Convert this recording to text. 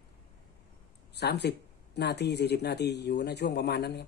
30 นาที 40 นาทีอยู่ในช่วงประมาณนั้นครับ